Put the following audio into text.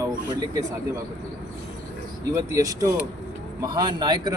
ನಾವು ಕೊಡಲಿಕ್ಕೆ ಸಾಧ್ಯವಾಗುತ್ತದೆ. ಇವತ್ತು ಎಷ್ಟೋ ಮಹಾನ್ ನಾಯಕರ.